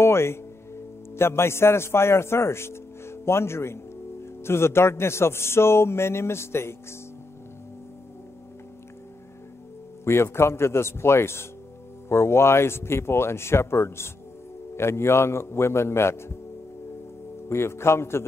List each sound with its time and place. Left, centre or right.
0.0 s a man's voice: left
10.0 s a man's voice: left
17.5 s a man's voice: left